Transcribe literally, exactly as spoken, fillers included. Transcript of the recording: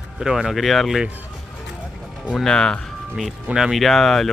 Pero bueno, quería darles una, una mirada a lo